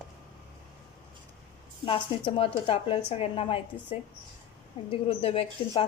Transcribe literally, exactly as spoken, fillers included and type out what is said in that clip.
नाचणीचं महत्त्व तर आपल्याला सगळ्यांना माहितीच आहे. अगदी वृद्ध व्यक्तींपासून.